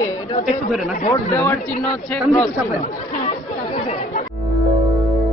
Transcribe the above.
এটা হচ্ছে ভোট দেওয়ার চিহ্ন হচ্ছে ক্রস চিহ্ন। ঠিক আছে।